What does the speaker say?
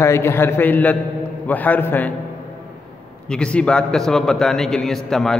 है कि हर्फ़ इल्लत वो हर्फ़ हैं जो किसी बात का सबब बताने के लिए इस्तेमाल।